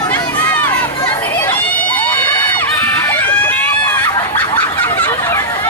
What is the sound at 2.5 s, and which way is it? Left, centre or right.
Crowd, centre.